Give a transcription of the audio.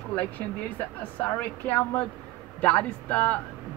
Collection. There is a Asrar Qayamat, that is the